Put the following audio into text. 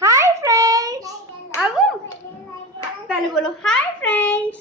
Hi friends, अब पहले बोलो हाय फ्रेंड्स।